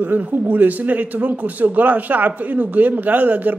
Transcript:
Wuxuuna ku guuleystay 16 kursi oo golaha shacabka inuu geeyo magaalada.